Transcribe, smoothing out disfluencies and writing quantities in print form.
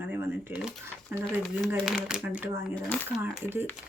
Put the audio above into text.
അങ്ങനെ വന്നിട്ടുള്ളൂ. നല്ല റിവ്യൂവും കാര്യങ്ങളൊക്കെ കണ്ടിട്ട് വാങ്ങിയതാണ്. ഇത്.